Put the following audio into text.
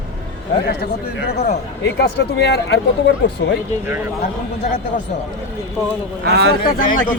এই কাজটা কতদিন ধরে করো? এই কাজটা তুমি আর আর কতবার করছো ভাই? আর কোন কোন জায়গাতে করছো? আর একটা জানলা।